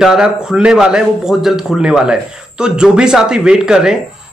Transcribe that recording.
खुलने वाला है वो बहुत जल्द खुलने वाला है। तो जो भी साथी वेट कर रहे हैं।